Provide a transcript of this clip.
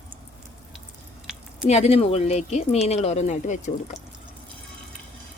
ഇനി അതിന് മുകളിലേക്ക് മീനുകൾ ഓരോന്നായിട്ട് വെച്ച് കൊടുക്കാം.